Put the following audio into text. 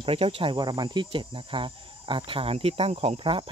พระเจ้าชัยวรมันที่ 7 นะคะอาฐานที่ตั้งของพระ